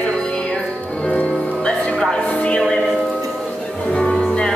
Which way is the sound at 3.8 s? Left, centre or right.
Left.